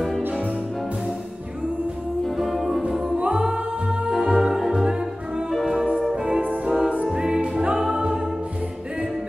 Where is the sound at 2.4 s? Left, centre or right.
Centre.